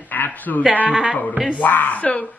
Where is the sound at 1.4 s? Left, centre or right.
Left.